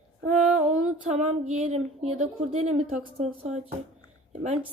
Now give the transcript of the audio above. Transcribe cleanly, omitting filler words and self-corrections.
Ha, onu tamam giyerim. Ya da kurdele mi taksan sadece? Bence.